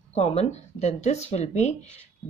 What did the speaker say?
common, then this will be